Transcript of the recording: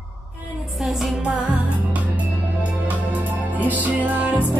Наконец-то зима. Решила.